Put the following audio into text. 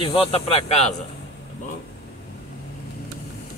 De volta para casa, tá bom?